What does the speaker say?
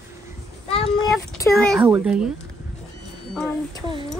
We have two. How old are you? 2.